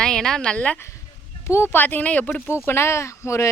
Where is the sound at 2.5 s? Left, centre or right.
Left.